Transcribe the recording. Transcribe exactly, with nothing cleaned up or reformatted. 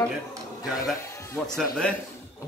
Yeah, go that. What's that there?